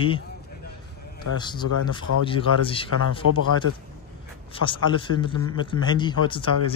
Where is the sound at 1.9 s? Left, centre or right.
Centre.